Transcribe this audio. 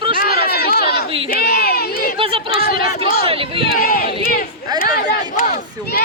Прошлый раз кричали, выиграли. Позапрошлый раз кричали, выиграли. А это за все.